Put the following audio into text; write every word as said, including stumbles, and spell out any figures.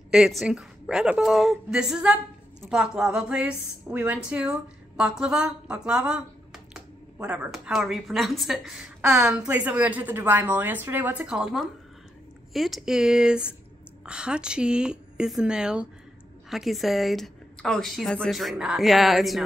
It's incredible. This is that baklava place we went to. Baklava? Baklava? Whatever, however you pronounce it. Um, place that we went to at the Dubai Mall yesterday. What's it called, Mom? It is Haci Ismail Hakizade. Oh, she's butchering that. Yeah, it's.